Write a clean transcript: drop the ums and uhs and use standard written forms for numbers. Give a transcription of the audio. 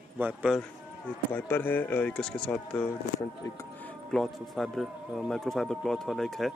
Wiper, एक wiper है, एक इसके साथ डिफरेंट एक cloth fibre, microfibre cloth वाला एक है।